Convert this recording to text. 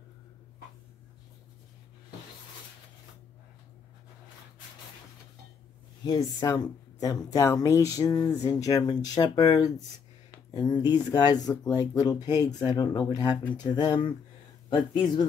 Here's some Dalmatians and German Shepherds. And these guys look like little pigs. I don't know what happened to them. But these were